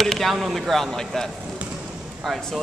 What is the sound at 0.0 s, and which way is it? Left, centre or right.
Speech, centre.